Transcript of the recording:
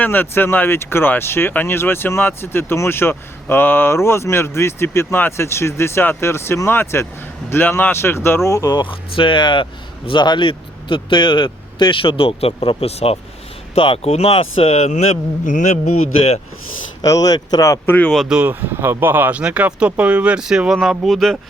Мене це навіть краще, аніж 18, тому що розмір 215 60 R17 для наших дорог це взагалі те, що доктор прописав. Так, у нас не буде електроприводу багажника, в топовій версії вона буде.